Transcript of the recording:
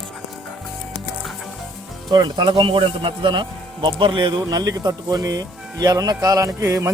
చూడండి, తలకొమ్మ కూడా ఎంత మెత్తదనం, బొబ్బర్ లేదు, నల్లికి తట్టుకొని ఇవాళ కాలానికి.